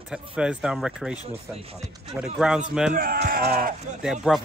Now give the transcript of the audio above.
Furzedown Recreational Centre, where the groundsmen are their brothers.